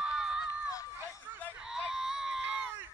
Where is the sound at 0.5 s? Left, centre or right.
Left.